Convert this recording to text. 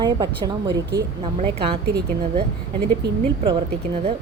ഭക്ഷണം ഒരുക്കി നമ്മളെ കാത്തിരിക്കുന്നത്, അതിന്റെ പിന്നിൽ പ്രവർത്തിക്കുന്നത്.